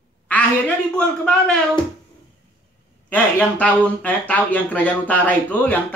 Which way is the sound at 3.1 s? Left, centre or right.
Centre.